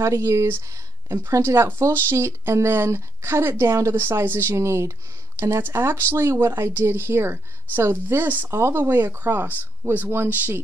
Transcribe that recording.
How to use and print it out full sheet and then cut it down to the sizes you need. And that's actually what I did here. So this all the way across was one sheet.